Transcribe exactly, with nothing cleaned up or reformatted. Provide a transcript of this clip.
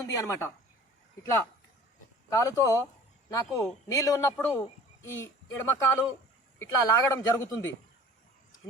ఉంది అనమాట. ఇట్లా కాలుతో నాకు నీళ్ళు ఉన్నప్పుడు ఈ ఎడమ కాలు ఇట్లా లాగడం జరుగుతుంది.